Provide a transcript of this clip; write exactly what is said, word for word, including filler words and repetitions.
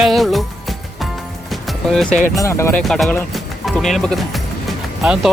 അതേ ഉള്ളൂ. അപ്പോൾ സൈഡിന് കണ്ടോ, കുറേ കടകളും തുണിയെല്ലാം വെക്കുന്നത്. അതും.